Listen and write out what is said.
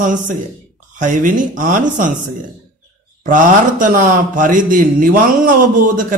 හයවෙනි ආනිසංසය ප්‍රාර්ථනා පරිදි නිවන් අවබෝධ.